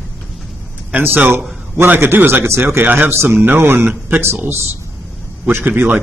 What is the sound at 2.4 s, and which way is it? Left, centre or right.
Speech, right.